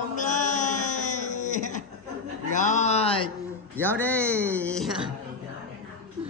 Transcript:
Rồi vô đi.